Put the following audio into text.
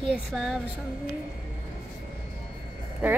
PS5 or something. There